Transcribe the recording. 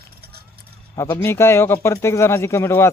आता मी काय हो का, प्रत्येक जणाची कमेंट वाच.